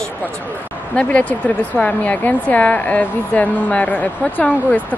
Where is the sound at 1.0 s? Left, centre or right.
Centre.